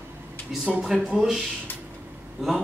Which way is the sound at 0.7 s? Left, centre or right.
Centre.